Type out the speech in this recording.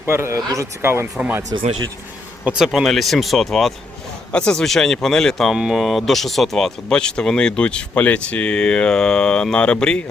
Тепер дуже цікава інформація. Значить, оце панелі 700 Вт, а це звичайні панелі там до 600 Вт. От бачите, вони йдуть в палеті на ребрі.